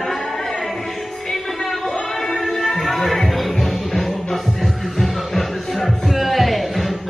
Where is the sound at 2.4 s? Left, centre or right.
Centre.